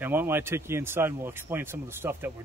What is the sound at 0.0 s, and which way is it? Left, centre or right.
Speech, centre.